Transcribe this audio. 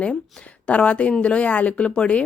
తర్వాత ఇందులో యాలకుల పొడి.